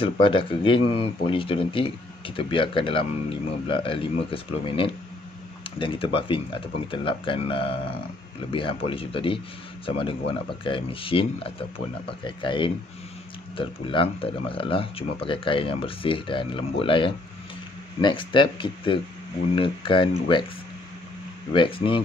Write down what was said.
Selepas dah kering polish tu nanti, kita biarkan dalam 5 ke 10 minit dan kita buffing ataupun kita lapkan lebihan polish tu tadi. Sama ada korang nak pakai mesin ataupun nak pakai kain, terpulang, tak ada masalah. Cuma pakai kain yang bersih dan lembut lah ya. Next step, kita gunakan wax. Wax ni.